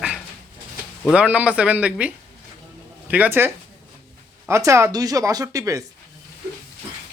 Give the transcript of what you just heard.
উদাহরণ নাম্বার 7 দেখবি, ঠিক আছে? আচ্ছা, 262 পেজ।